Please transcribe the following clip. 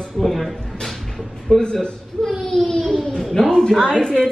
School night. What is this? No, Derek. I did.